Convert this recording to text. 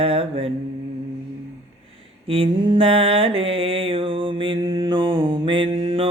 ഇന്നലെയുമിന്നുമെന്നും.